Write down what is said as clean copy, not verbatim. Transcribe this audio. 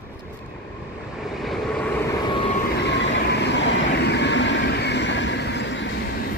(no speech)